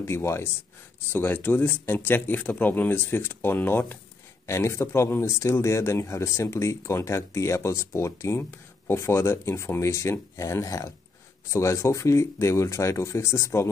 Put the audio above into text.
Device. So guys, do this and check if the problem is fixed or not. And if the problem is still there, then you have to simply contact the Apple support team for further information and help. So guys, hopefully they will try to fix this problem.